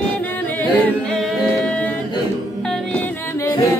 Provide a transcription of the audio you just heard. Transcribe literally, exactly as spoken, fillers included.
Amen, amen, amen.